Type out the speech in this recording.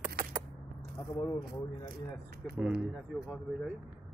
Aka boraverma, enasi chiqib ketib qoladi. Enasi yo'q hozir bu yerda.